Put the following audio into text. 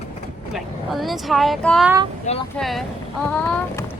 그래. 언니 잘 가. 연락해. 어.